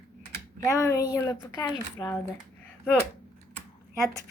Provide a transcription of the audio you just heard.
Я вам її не покажу, правда. Ну, я.